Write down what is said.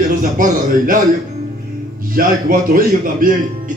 Rosa Parra de Hilario. Ya hay 4 hijos también.